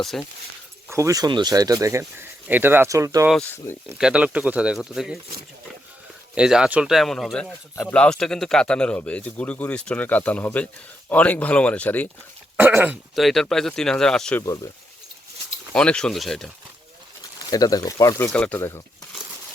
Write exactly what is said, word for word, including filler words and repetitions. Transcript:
আছে, খুবই সুন্দর শাড়িটা দেখেন। এটার আঁচলটা, ক্যাটালগটা কোথায় দেখো তো দেখি। এই যে আঁচলটা এমন হবে, আর ব্লাউজটা কিন্তু কাতানের হবে, এই যে গুড়ি গুড়ি স্টোনের কাতান হবে। অনেক ভালো মানের শাড়ি। তো এটার প্রাইস তিন হাজার আটশোই পড়বে। অনেক সুন্দর শাড়িটা। এটা দেখো, পার্পল কালারটা দেখো।